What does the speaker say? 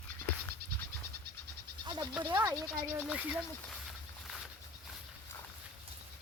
આ ડબ્બો રહ્યો એક આર્યો લેસી.